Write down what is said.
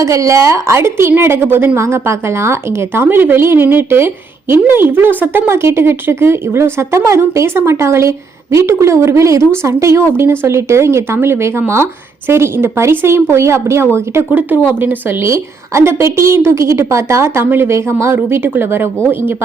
அடுத்து என்ன நடக்க போகுதுன்னு வாங்க பார்க்கலாம். இங்க தமிழ் வெளியே நின்றுட்டு என்ன இவ்வளோ சத்தமா கேட்டுக்கிட்டு இருக்கு, இவ்வளோ சத்தமா எதுவும் பேச மாட்டாங்களே, வீட்டுக்குள்ள ஒருவேளை எதுவும் சண்டையோ அப்படின்னு சொல்லிட்டு இங்க தமிழ் வேகமா சரி இந்த பரிசையும் போய் அப்படியே அவங்க கிட்ட கொடுத்துருவோம் அப்படின்னு சொல்லி அந்த பெட்டியையும் தூக்கிக்கிட்டு பார்த்தா தமிழ் வேகமா வீட்டுக்குள்ள வரவும் இங்க.